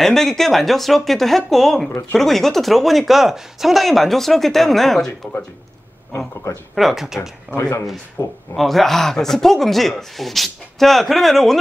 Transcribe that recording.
N백이 꽤 만족스럽기도 했고, 그렇죠. 그리고 이것도 들어보니까 상당히 만족스럽기 때문에. 거기까지. 거기까지. 그래, 오케이. 더 이상은 스포. 그래, 그 스포 금지. 스포 금지. 자, 그러면은 오늘.